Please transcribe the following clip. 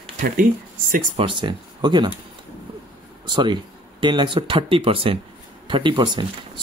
36%, हो कि न? सरी, 10 lakhs 30%, 30%।